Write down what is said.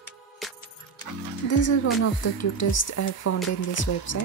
This is one of the cutest I have found in this website.